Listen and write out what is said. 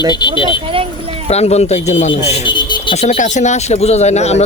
প্রাণবন্ত একজন মানুষ। আসলে কাছে না আসলে বোঝা যায় না। আমরা।